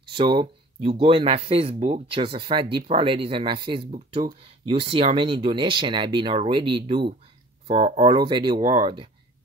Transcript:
So you go in my Facebook, Josaphat Deparlette is in my Facebook too. You see how many donation I've been already do for all over the world.